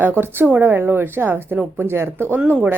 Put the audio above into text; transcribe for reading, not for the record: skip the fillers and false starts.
കുറച്ചും കൂടെ വെള്ളം ഒഴിച്ച് ആവശ്യത്തിന് ഉപ്പും ചേർത്ത് ഒന്നും കൂടെ